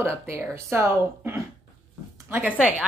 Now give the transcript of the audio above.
Up there. So, like I say,